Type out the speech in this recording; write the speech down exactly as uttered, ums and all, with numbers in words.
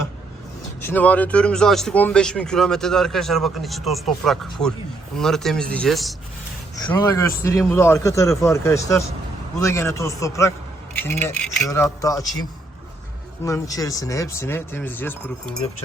Şimdi varyatörümüzü açtık, on beş bin kilometrede arkadaşlar, bakın içi toz toprak full. Bunları temizleyeceğiz. Şunu da göstereyim, bu da arka tarafı arkadaşlar. Bu da gene toz toprak. Şimdi şöyle hatta açayım. Bunların içerisini hepsini temizleyeceğiz. Pırıl pırıl yapacağız.